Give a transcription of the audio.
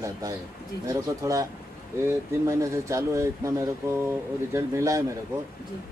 रहता है। मेरे को थोड़ा ये 3 महीने से चालू है, इतना मेरे को रिजल्ट मिला है मेरे को।